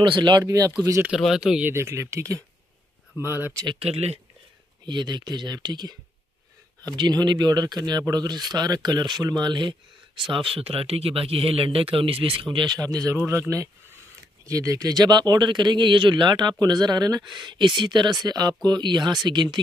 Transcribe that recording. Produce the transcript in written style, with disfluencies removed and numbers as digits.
थोड़ा सा लाट भी मैं आपको विज़िट करवाता हूँ, ये देख ले, ठीक है। माल आप चेक कर ले, ये देखते जाए, ठीक है। अब जिन्होंने भी ऑर्डर करने आप ऑर्डर कर, सारा कलरफुल माल है, साफ़ सुथरा, ठीक है। बाकी है लंडे का 19-20 का गुंजाइश आपने ज़रूर रखना है। ये देख ले, जब आप ऑर्डर करेंगे ये जो लाट आपको नज़र आ रहा है ना, इसी तरह से आपको यहाँ से गिनती।